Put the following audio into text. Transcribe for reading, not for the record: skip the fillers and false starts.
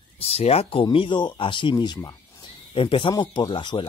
Se ha comido a sí misma. Empezamos por la suela.